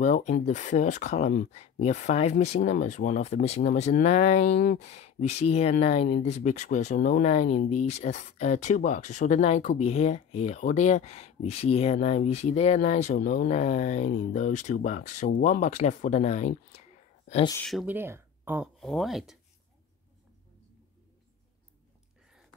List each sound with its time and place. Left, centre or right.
0.0 s speech: left
17.6 s speech: centre